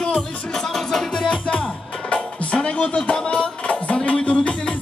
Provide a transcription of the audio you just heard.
Лично и само за Димитрията, за неговата дама, за неговите родители.